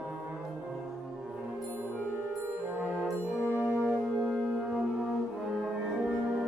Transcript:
(no speech)